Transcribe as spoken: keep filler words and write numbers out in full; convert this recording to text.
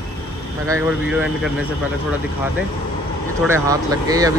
मैं कहा एक बार वीडियो एंड करने से पहले थोड़ा दिखा दें। ये थोड़े हाथ लग गए अभी।